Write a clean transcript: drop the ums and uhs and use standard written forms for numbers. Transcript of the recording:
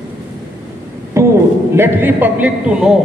To let the public to know.